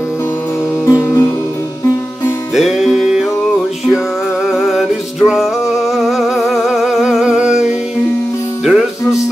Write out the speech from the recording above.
The ocean is dry. There's no